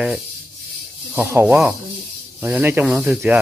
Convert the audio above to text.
Haus haus os. Los yog nej coj mus leej twg txiav?